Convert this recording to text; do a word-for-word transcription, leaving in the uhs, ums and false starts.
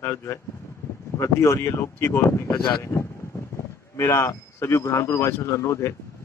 जो है वृद्धि हो रही है, लोग ठीक हो अपने घर जा रहे हैं। मेरा सभी बुरहानपुर वासियों से अनुरोध है।